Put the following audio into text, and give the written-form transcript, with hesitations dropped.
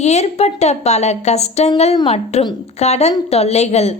ஏற்பட்ட பல கஷ்டங்கள் மற்றும் கடன் தொல்லைகள்.